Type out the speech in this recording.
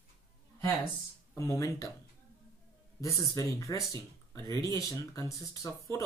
has a momentum. This is very interesting. A radiation consists of photons.